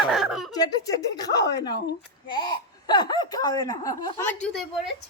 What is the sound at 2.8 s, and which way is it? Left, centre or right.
Speech, centre.